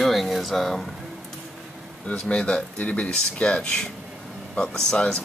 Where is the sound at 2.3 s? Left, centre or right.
Left.